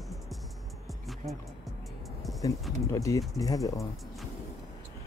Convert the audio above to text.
Can try that. Then, do you have it or?